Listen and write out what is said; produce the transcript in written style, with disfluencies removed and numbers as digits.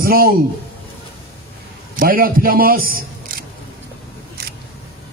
Raul. Bayrak Plamas.